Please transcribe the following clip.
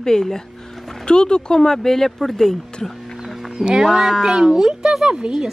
Abelha. Tudo com uma abelha por dentro. Ela tem muitas abelhas.